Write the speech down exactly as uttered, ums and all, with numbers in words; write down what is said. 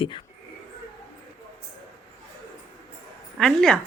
आणल्या.